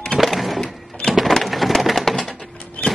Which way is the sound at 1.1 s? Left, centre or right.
Centre.